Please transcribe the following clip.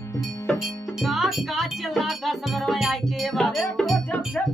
का का चिल्लाता समरवा आए के बाबू? अरे तो जब से।